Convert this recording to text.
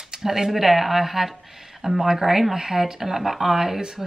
At the end of the day, I had a migraine. My head and like my eyes were